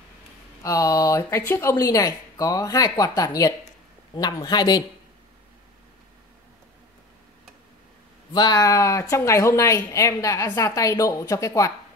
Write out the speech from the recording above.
Cái chiếc âm ly này có hai quạt tản nhiệt nằm hai bên. Và trong ngày hôm nay em đã ra tay độ cho cái quạt.